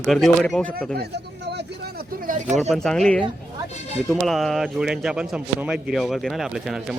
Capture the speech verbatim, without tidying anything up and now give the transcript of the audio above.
गर्दी वगैरे पाहू शकता तुम्ही. जोड पण चांगली आहे. मी तुम्हाला जोड्यांच्या पण संपूर्ण माहिती वगैरे देणार आहे आपल्या चॅनलच्या.